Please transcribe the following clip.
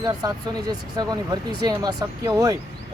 700ની જે શિક્ષકોની ભરતી છે એમાં શક્ય હોય.